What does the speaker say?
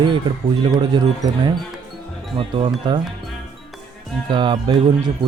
ఇక్కడ పూజలు కూడా జరుగుతున్నాయి మొత్తం అంతా. ఇంకా అబ్బాయి గురించి.